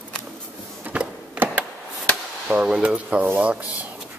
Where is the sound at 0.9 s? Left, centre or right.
Right.